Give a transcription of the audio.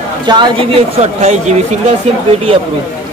4 GB 128 GB, single SIM, PTA approve।